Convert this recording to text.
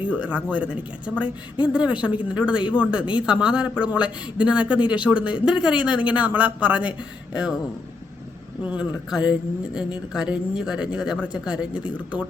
ഇറങ്ങുമായിരുന്നു എനിക്ക്. അച്ഛൻ പറയും, നീ എന്തിനാ വിഷമിക്കുന്നത്, നിന്റെ കൂടെ ദൈവമുണ്ട്, നീ സമാധാനപ്പെടും മോളെ, ഇതിനൊക്കെ നീ രക്ഷപ്പെടുന്നത്, എന്തിനാ കരയുന്നത് ഇങ്ങനെ നമ്മളെ പറഞ്ഞ് കരഞ്ഞ് കരഞ്ഞ് കരഞ്ഞ് ഞാൻ പറഞ്ഞ കരഞ്ഞ് തീർത്തോട്ടെ.